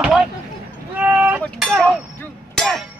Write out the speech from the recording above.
What? Don't do that.